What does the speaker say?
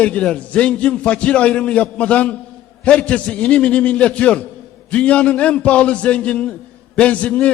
Vergiler zengin fakir ayrımı yapmadan herkesi inim inim inletiyor. Dünyanın en pahalı zengin benzinini.